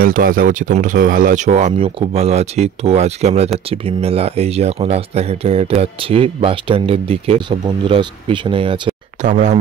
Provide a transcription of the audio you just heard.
তো আশা করছি তোমরা সবাই ভালো আছো, আমিও খুব ভালো আছি। তো আজকে আমরা যাচ্ছি ভীমমেলা। এই যে এখন রাস্তায় হেঁটে হেঁটে যাচ্ছি বাস স্ট্যান্ডের দিকে, সব বন্ধুরা পিছনে আছে। তো আমরা।